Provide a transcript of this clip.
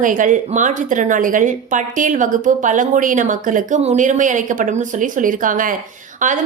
மாற்றுத்திறனாளிகள், பட்டியல் வகுப்பு பழங்குடியின மக்களுக்கு முன்னுரிமை அளிக்கப்படும்னு சொல்லியிருக்காங்க. அது.